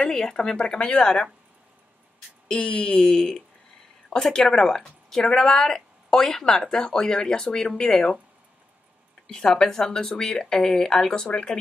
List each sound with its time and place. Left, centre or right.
0.0 s a woman's voice: centre
2.4 s a woman's voice: centre
9.3 s a woman's voice: centre
11.2 s speech: left